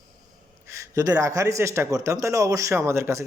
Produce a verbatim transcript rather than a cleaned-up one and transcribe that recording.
যদি রাখারই চেষ্টা করতাম তাহলে অবশ্যই আমাদের কাছে।